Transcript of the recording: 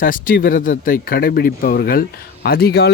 சஷ்டி விரதத்தை கடைபிடிப்பவர்கள் அதிகாலை.